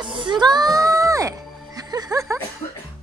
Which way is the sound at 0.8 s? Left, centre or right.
Right.